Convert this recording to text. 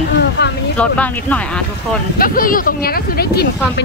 ความเป็นญี่ปุ่น รถบางนิดหน่อยอ่ะทุกคน ก็คืออยู่ตรงเนี้ยก็คือได้กลิ่นความเป็น